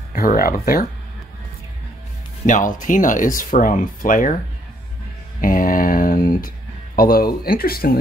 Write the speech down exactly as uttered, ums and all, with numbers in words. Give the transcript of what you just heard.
Her out of there. Now, Altina is from Flair, and although interestingly